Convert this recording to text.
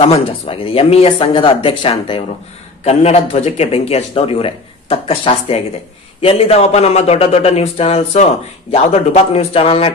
ಸಮಂಜಸವಾಗಿದೆ. MES ಸಂಘದ ಅಧ್ಯಕ್ಷ ಅಂತ ಇವರು. ಕನ್ನಡ ಧ್ವಜಕ್ಕೆ ಬೆಂಕಿ ಹಚ್ಚಿದವ್ರು ಇವರೇ, ತಕ್ಕ ಶಾಸ್ತಿಯಾಗಿದೆ. ಎಲ್ಲಿದಾವಪ್ಪ ನಮ್ಮ ದೊಡ್ಡ ದೊಡ್ಡ ನ್ಯೂಸ್ ಚಾನಲ್ಸ್? ಯಾವ್ದೋ ಡುಬಾಕ್ ನ್ಯೂಸ್ ಚಾನಲ್ನ.